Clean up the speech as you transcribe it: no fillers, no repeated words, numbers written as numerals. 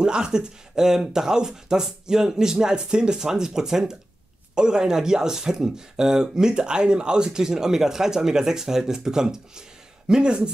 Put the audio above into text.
Und achtet darauf, dass ihr nicht mehr als 10 bis 20% eurer Energie aus Fetten mit einem ausgeglichenen Omega 3 zu Omega 6 Verhältnis bekommt. Mindestens.